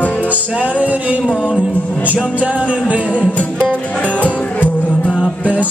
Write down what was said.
Saturday morning, jumped out of bed, put on my best.